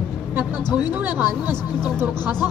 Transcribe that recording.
약간 저희 노래가 아닌가 싶을 정도로 가사.